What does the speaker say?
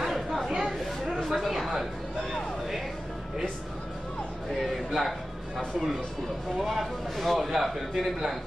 Está bien, pero No está mal. Es black, azul oscuro. No, ya, pero tiene blanco.